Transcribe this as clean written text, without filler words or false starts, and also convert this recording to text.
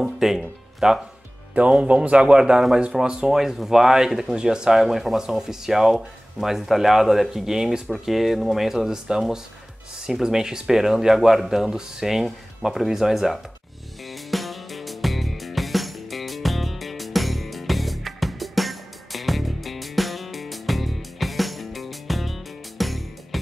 Tenho, tá? Então vamos aguardar mais informações, vai que daqui uns dias saia alguma informação oficial mais detalhada da Epic Games, porque no momento nós estamos simplesmente esperando e aguardando sem uma previsão exata.